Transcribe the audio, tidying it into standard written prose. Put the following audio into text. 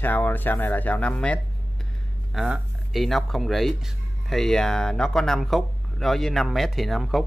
Sào này là sào 5 m. Đó, inox không rỉ. Thì nó có 5 khúc, đối với 5 m thì 5 khúc.